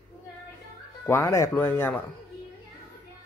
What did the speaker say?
Quá đẹp luôn anh em ạ.